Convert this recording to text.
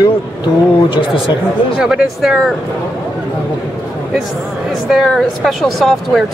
To just a second, please. No, but is there special software?